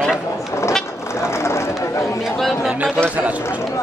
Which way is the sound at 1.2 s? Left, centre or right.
Left.